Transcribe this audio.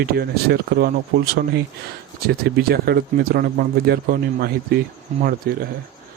વિડીયોને શેર કરવાનું ભૂલશો નહીં, જેથી બીજા ખેડૂત મિત્રોને પણ બજાર ભાવની માહિતી મળતી રહે.